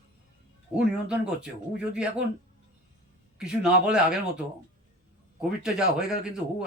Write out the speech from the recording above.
হু নিয়ন্ত্রণ করছে। হু যদি এখন কিছু না বলে আগের মতো, কোভিডটা যা হয়ে গেল, কিন্তু হু।